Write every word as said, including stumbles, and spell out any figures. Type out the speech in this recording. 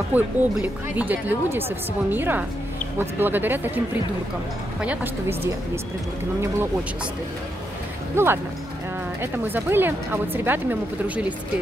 Какой облик видят люди со всего мира вот благодаря таким придуркам. Понятно, что везде есть придурки, но мне было очень стыдно. Ну ладно, это мы забыли, а вот с ребятами мы подружились теперь.